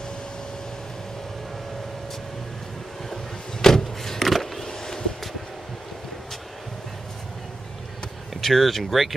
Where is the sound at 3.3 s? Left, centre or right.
Centre.